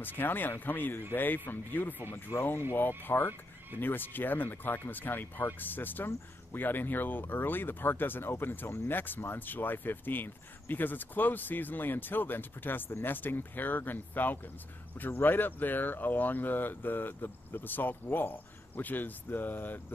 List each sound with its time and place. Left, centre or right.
0.0 s speech: left